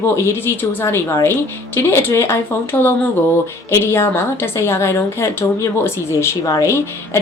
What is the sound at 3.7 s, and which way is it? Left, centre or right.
A woman's voice, left.